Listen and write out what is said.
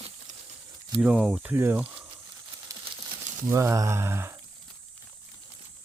유령하고 틀려요. 와.